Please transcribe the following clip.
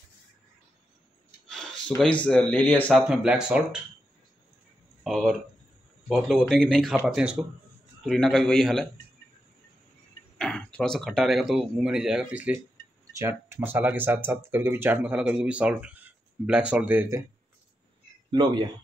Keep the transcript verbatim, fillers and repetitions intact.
So guys ले लिया साथ में ब्लैक सॉल्ट, और बहुत लोग होते हैं कि नहीं खा पाते हैं इसको, तो रीना का भी वही हाल है, थोड़ा सा खट्टा रहेगा तो मुंह में नहीं जाएगा, तो इसलिए चाट मसाला के साथ साथ कभी कभी चाट मसाला, कभी कभी salt, black salt दे देते हैं। लो भैया।